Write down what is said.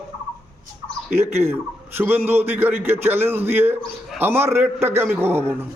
একে শুভেন্দু অধিকারীকে চ্যালেঞ্জ দিয়ে আমার রেটটাকে আমি কমাবো না।